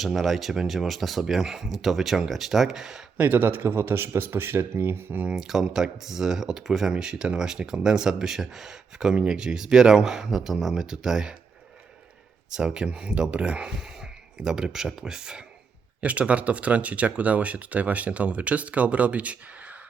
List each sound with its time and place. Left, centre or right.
0.0 s speech: centre
3.2 s speech: right
5.3 s speech: centre
12.5 s speech: centre
16.0 s speech: right